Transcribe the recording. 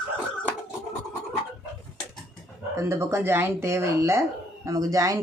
இந்த பக்கம் ஜாயின் தேவையில்லை, நமக்கு ஜாயின்.